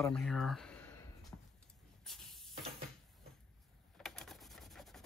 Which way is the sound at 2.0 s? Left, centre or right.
Centre.